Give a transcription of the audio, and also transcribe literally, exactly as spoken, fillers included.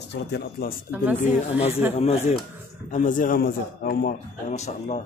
الأسطورة ديال الأطلس البندير، امازيغ امازيغ امازيغ امازيغ، هما ما شاء الله.